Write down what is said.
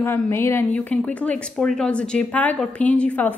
Have made, and you can quickly export it as a JPEG or PNG file.